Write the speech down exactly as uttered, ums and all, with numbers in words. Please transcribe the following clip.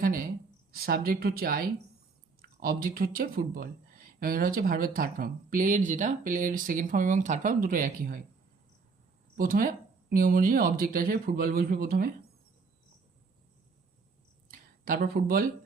এখানে সাবজেক্ট হচ্ছে I, object হচ্ছে ফুটবল এবং এটা হচ্ছে ভার্বের থার্ড ফর্ম। প্লেয়ের যেটা, প্লেয়ের সেকেন্ড ফর্ম এবং থার্ড ফর্ম দুটো একই হয়। প্রথমে নিয়ম অনুযায়ী অবজেক্ট আসবে, ফুটবল বসবে প্রথমে, তারপর ফুটবল।